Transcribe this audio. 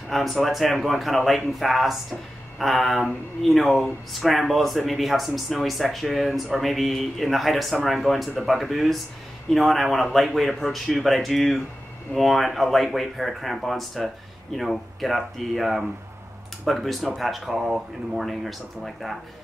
So let's say I'm going kind of light and fast, you know, scrambles that maybe have some snowy sections, or maybe in the height of summer I'm going to the Bugaboos, you know, and I want a lightweight approach shoe, but I do want a lightweight pair of crampons to, you know, get up the Bugaboo Snowpatch call in the morning or something like that.